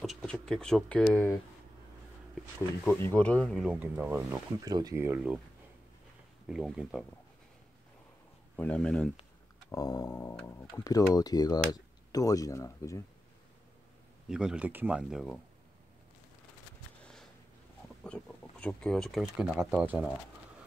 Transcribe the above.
어저께 그저께 이거를 일로 옮긴다고. 일로 컴퓨터 뒤에 일로 옮긴다고. 왜냐면은 컴퓨터 뒤에가 뜨거워지잖아, 그지? 이건 절대 키면 안 되고. 어저께 나갔다 왔잖아.